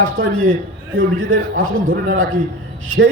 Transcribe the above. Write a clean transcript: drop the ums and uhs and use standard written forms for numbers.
আশ্রয় নিয়ে কেউ নিজেদের আসন ধরে না রাখি, সেই।